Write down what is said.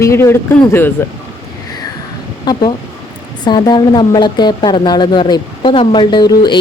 Video എടുക്കുന്ന ദിവസം. അപ്പോൾ സാധാരണ നമ്മളൊക്കെ പിറന്നാളെന്ന് പറഞ്ഞാൽ ഇപ്പോൾ നമ്മളുടെ ഒരു